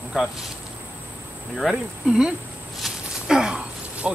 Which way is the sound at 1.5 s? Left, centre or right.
Centre.